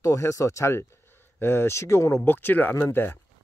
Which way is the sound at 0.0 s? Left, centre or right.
Left.